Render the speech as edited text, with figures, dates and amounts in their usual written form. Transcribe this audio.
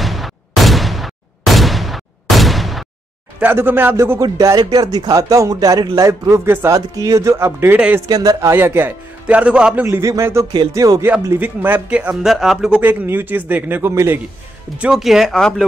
तो यार देखो मैं आप लोगों को डायरेक्ट यार दिखाता हूँ direct live proof के साथ कि ये जो अपडेट है इसके अंदर आया क्या है। तो यार देखो आप लोग लिविक मैप तो खेलते होगे, अब लिविक मैप के अंदर आप लोगों को एक न्यू चीज देखने को मिलेगी जो कि है आप लोगों।